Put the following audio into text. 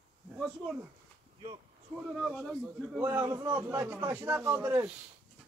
Nasıl oradan? Yok. Çık oradan abi adam gidiyor. O ayağınızın altındaki taşı da kaldırın.